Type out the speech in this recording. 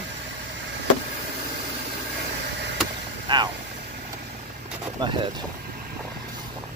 Ow. My head.